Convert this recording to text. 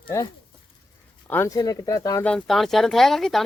હે? આન છે ને કેટલા ત્રણ ત્રણ ચાર થયા કે ત્રણ?